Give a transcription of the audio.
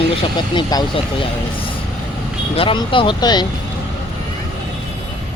सांगू शकत नाही पावसाचं यावेळेस. गरम तर होतंय.